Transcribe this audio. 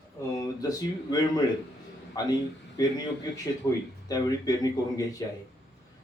जशी वेळ मिळेल आणि पेरणीयोग्य शेत होईल त्यावेळी पेरणी करून घ्यायची आहे.